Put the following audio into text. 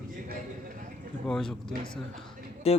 हे पाहू शकतो असं. ते.